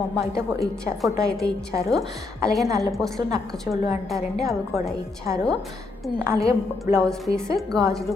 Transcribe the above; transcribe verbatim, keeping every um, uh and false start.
బొమ్మ అయితే ఇచ్చా ఫోటో అయితే ఇచ్చారు. అలాగే నల్లపూసలు నక్కచోళ్ళు అంటారండి, అవి కూడా ఇచ్చారు. అలాగే బ్లౌజ్ పీస్, గాజులు.